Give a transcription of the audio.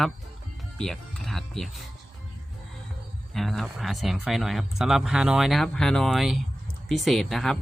เปียกกระดาษเปียก นะครับหาแสงไฟหน่อยครับสำหรับฮานอยนะครับฮานอยพิเศษนะครับ